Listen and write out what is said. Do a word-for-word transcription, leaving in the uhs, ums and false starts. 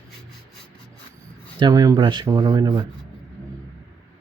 Diyan mo yung brush, kumarami na ba?